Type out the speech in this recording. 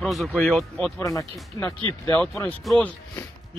Prozor koji je otvoren na kip, da je otvoren skroz.